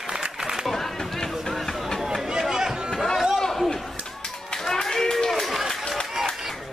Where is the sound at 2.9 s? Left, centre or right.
Centre.